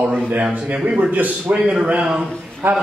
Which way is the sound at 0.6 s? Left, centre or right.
Right.